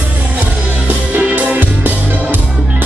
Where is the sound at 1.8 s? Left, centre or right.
Right.